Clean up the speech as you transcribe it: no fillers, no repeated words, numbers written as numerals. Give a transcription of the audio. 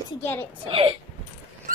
To get it. So.